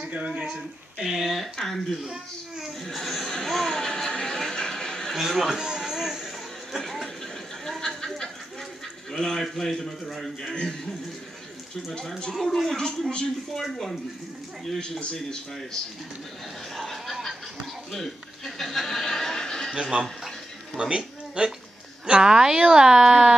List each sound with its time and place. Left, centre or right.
0.5 s speech: centre
1.3 s a man's voice: centre
2.8 s a sound: centre
5.1 s speech: centre
5.9 s music: centre
6.8 s a sound: centre
9.1 s a man's voice: centre
10.5 s a man's voice: centre
12.2 s a man's voice: centre
12.4 s speech: centre
12.7 s a man's voice: centre
16.7 s a sound: centre
17.9 s chuckle: centre
19.7 s speech: centre